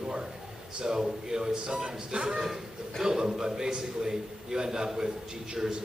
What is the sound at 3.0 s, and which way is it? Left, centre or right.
A man's voice, right.